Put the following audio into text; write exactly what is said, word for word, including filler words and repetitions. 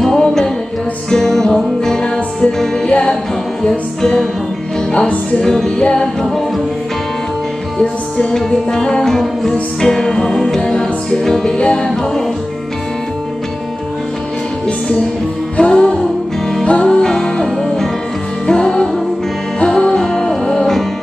Home, and when you're still home, then I'll still be at home. You're still home, I'll still be at home. You'll still be my home, you're still home, then I'll still be at home. You're still home, home, home, home.